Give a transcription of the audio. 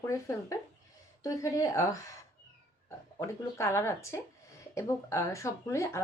করে ফেলবেন। তো এখানে অনেকগুলো কালার আছে এবং সবগুলোই।